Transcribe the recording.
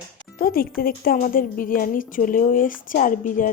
তো দেখতে দেখতে আমাদের বিরিয়ানি চলেও এসছে। আর বিরিয়ানি।